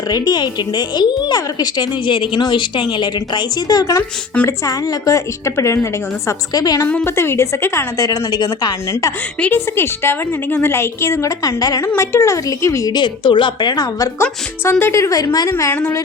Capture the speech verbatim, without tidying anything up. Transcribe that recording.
Ready ആയിട്ടുണ്ട്. എല്ലാവർക്കും ഇഷ്ടമെന്ന് വിചാരിക്കുന്നു. ഇഷ്ടമെങ്കിൽ എല്ലാവരും ട്രൈ ചെയ്ത് നോക്കണം. നമ്മുടെ ചാനലൊക്കെ ഇഷ്ടപ്പെടുകയാണെന്നുണ്ടെങ്കിൽ ഒന്ന് സബ്സ്ക്രൈബ് ചെയ്യണം. മുമ്പത്തെ വീഡിയോസൊക്കെ കാണാത്തവരാണെന്നുണ്ടെങ്കിൽ ഒന്ന് കാണണം കേട്ടോ. വീഡിയോസൊക്കെ ഇഷ്ടമാവണമെന്നുണ്ടെങ്കിൽ ഒന്ന് ലൈക്ക് ചെയ്തും കൂടെ കണ്ടാലാണ് മറ്റുള്ളവരിലേക്ക് വീഡിയോ എത്തുള്ളൂ. അപ്പോഴാണ് അവർക്കും സ്വന്തമായിട്ടൊരു വരുമാനം വേണമെന്നുള്ളൊരു.